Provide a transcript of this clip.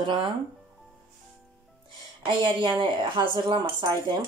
Əgər yəni hazırlamasaydım,